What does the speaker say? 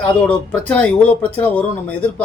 அதோட பிரச்சனை இவ்வளோ பிரச்சனை வரும் நம்ம எதிர்பார்க்க.